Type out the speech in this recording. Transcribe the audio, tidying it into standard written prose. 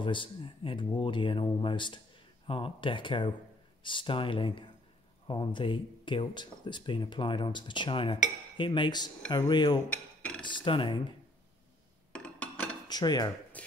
As Edwardian almost Art Deco styling on the gilt that's been applied onto the china. It makes a real stunning trio.